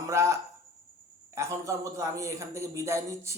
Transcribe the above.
আমরা এখনকার মতো আমি এখান থেকে বিদায় নিচ্ছি।